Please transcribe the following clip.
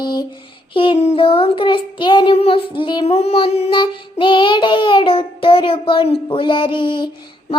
ഹിന്ദുവും ക്രിസ്ത്യനും മുസ്ലിമും ഒന്നായി നേടിയെടുത്തൊരു പൊൻപുലരി.